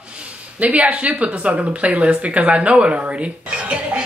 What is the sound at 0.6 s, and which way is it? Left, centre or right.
Speech, right.